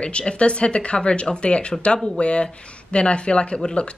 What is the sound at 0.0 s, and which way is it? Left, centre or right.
Speech, left.